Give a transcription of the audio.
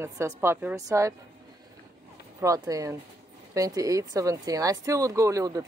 It says puppy recipe, protein, 28.17. I still would go a little bit.